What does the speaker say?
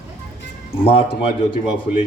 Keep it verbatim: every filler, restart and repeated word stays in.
Mahatma Jyotiba Phule.